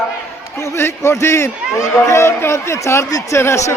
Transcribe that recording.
খুবই কঠিন, কেউ কাউকে ছাড় দিচ্ছে না।